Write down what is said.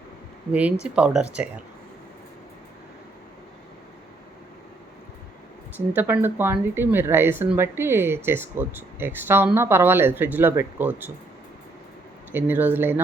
వేయించి పౌడర్ చేయాలి. చింతపండు క్వాంటిటీ మీరు రైస్ని బట్టి చేసుకోవచ్చు. ఎక్స్ట్రా ఉన్నా పర్వాలేదు, ఫ్రిడ్జ్లో పెట్టుకోవచ్చు, ఎన్ని రోజులైనా.